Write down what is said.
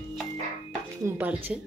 Un parche.